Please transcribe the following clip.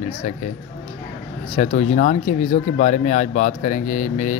मिल सके। अच्छा, तो यूनान के वीज़ों के बारे में आज बात करेंगे। मेरे।